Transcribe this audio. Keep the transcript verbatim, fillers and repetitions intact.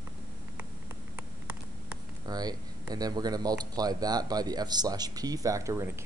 All right, and then we're gonna multiply that by the F slash P factor. We're gonna